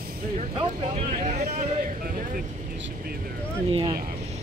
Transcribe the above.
I don't think you should be there. Yeah.